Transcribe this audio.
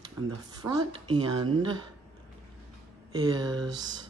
And the front end is